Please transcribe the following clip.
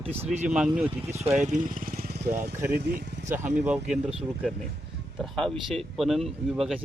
तिसरी जी मागणी होती की सोयाबीन खरेदीचं हमीभाव केंद्र सुरू करणे, तर हा विषय पणन विभागाचे.